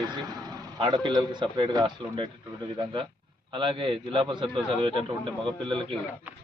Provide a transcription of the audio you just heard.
ఆడపిల్లలకి సపరేట్గా హాస్టల్ ఉండేటటువంటి విధంగా, అలాగే జిల్లా పరిషత్లో చదివేటటువంటి మగపిల్లలకి.